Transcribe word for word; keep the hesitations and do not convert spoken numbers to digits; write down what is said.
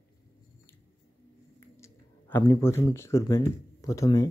আপনি প্রথমে কী করবেন, প্রথমে।